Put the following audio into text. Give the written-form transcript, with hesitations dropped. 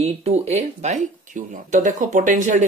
E2A by Q naught। ତ ଦେଖ, potential.